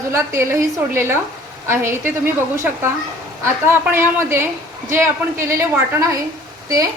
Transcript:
बाजूला तेलही सोडलेलं आहे, इथे तुम्ही बघू शकता. आता आपण यामध्ये जे आपण केलेले वाटण आहे ते.